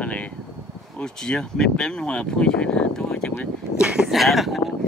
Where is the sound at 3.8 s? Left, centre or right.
Centre.